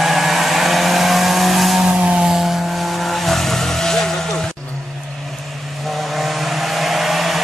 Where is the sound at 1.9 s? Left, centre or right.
Right.